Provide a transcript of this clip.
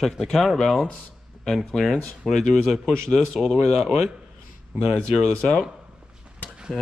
Checking the counterbalance and clearance, what I do is I push this all the way that way, and then I zero this out.